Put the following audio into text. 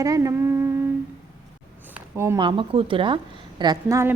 శరణం. ఓ మామ కూతురా, రత్నాల.